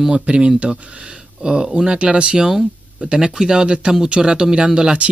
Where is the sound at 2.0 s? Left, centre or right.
Right.